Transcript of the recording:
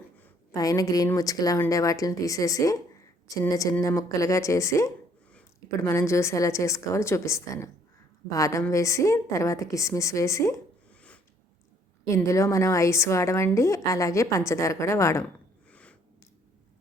పైన గ్రీన్ ముచ్చుకలా ఉండే వాటిని తీసేసి చిన్న చిన్న ముక్కలుగా చేసి ఇప్పుడు మనం జ్యూస్ ఎలా చేసుకోవాలో చూపిస్తాను. బాదం వేసి తర్వాత కిస్మిస్ వేసి, ఇందులో మనం ఐస్ వాడమండి, అలాగే పంచదార కూడా వాడం.